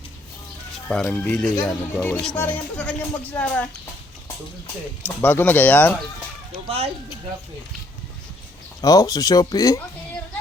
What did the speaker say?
Si parang Billy yan, nagwawalis na. Parang yan pa sa kanyang magsara. Bago na gayan? 2-5. Oh, sa Shopee.